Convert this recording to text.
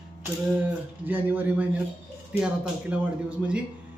तर जानेवारी महिन्यात 13 तारखेला वाढदिवस म्हणजे.